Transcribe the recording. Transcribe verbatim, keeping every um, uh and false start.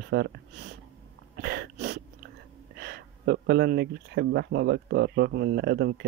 الفرق؟ ولا إنك بتحب أحمد أكتر رغم إن آدم كان.